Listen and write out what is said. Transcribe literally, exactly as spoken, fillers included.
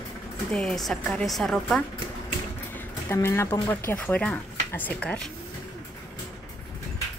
De sacar esa ropa, también la pongo aquí afuera a secar.